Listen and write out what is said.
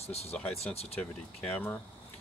This is a high sensitivity camera.